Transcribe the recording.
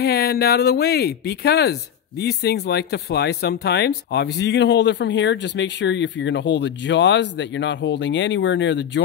Hand out of the way because these things like to fly sometimes. Obviously, you can hold it from here. Just make sure if you're going to hold the jaws that you're not holding anywhere near the